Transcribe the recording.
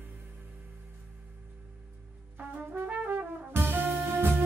(no speech)